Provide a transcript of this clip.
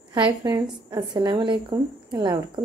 Hi friends, അസ്സലാമു അലൈക്കും. എല്ലാവർക്കും.